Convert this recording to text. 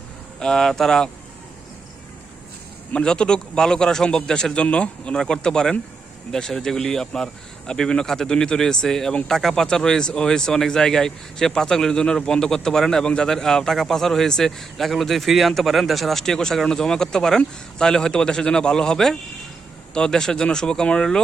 তারা মানে যতটুকু ভালো করা সম্ভব দেশের জন্য ওনারা করতে পারেন। দেশের যেগুলি আপনার বিভিন্ন খাতে দুর্নীতি রয়েছে এবং টাকা পাচার হয়েছে অনেক জায়গায়, সে পাচারগুলির জন্য বন্ধ করতে পারেন এবং যাদের টাকা পাচার হয়েছে টাকাগুলো যদি ফিরিয়ে আনতে পারেন, দেশের রাষ্ট্রীয় কোষাগারে জমা করতে পারেন, তাহলে হয়তো দেশের জন্য ভালো হবে। তো দেশের জন্য শুভকামনা রইল।